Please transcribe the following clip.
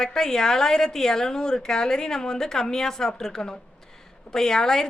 கரெக்டாக 7700 கேலரி நம்ம வந்து கம்மியாக சாப்பிட்ருக்கணும். அப்போ 7000.